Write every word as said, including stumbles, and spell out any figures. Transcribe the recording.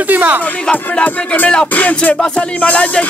Última. No digas espérate que me la piense, vas al Himalaya y